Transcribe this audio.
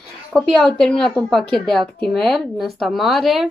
Copiii au terminat un pachet de Actimel, din ăsta mare.